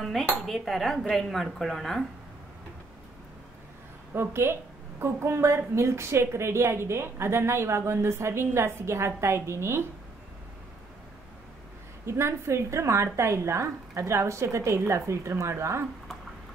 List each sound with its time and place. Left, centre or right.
0.0 s speech: centre
4.1 s a woman's voice: right
12.1 s a woman's voice: right